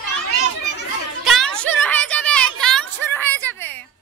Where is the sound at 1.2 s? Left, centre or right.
Centre.